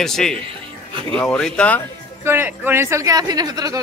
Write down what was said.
Sí, una gorrita. Con el sol que hace nosotros con